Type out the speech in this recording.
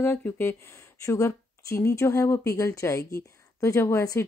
क्योंकि शुगर चीनी जो है वो पिघल जाएगी। तो जब वो ऐसे।